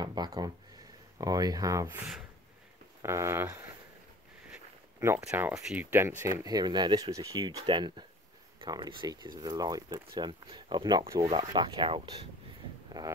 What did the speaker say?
Back on. I have knocked out a few dents in here and there. This was a huge dent. Can't really see because of the light, but I've knocked all that back out.